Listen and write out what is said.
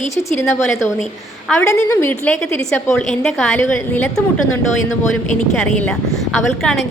നിരീക്ഷിച്ചിരുന്ന പോലെ തോന്നി. അവിടെ നിന്നും വീട്ടിലേക്ക് തിരിച്ചപ്പോൾ എന്റെ കാലുകൾ നിലത്ത് മുട്ടുന്നുണ്ടോ എന്ന് പോലും എനിക്കറിയില്ല. അവൾക്കാണെങ്കിൽ.